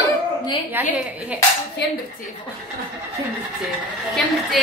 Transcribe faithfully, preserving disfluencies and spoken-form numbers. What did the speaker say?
Nee, Ja, jij- jij- gemberthee. Gemberthee. Gemberthee.